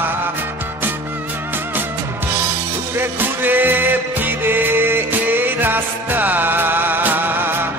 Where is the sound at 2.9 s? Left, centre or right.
Right.